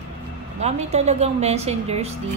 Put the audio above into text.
Dami talagang messengers dito.